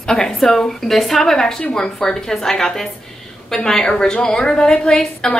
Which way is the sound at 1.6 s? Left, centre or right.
Left.